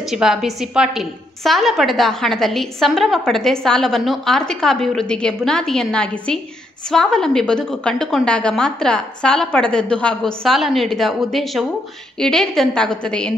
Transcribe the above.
ಸಚಿವ ಬಿಸಿ ಪಾಟೀಲ್. ಸಾಲ ಪಡೆದ ಹಣದಲ್ಲಿ ಸಂಭ್ರಮ ಪಡದೆ ಸಾಲವನ್ನು ಆರ್ಥಿಕಾಭಿವೃದ್ಧಿಗೆ ಬುನಾದಿಯನ್ನಾಗಿಸಿ ಸ್ವಾವಲಂಬಿ ಬದುಕು ಕಂಡುಕೊಂಡಾಗ ಮಾತ್ರ ಸಾಲ ಪಡೆದದ್ದು ಹಾಗೂ ಸಾಲ ನೀಡಿದ ಉದ್ದೇಶವೂ ಈಡೇರಿದಂತಾಗುತ್ತದೆ ಎಂದು.